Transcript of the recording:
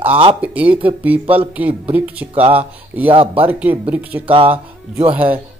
आप एक पीपल के वृक्ष का या बर के वृक्ष का जो है।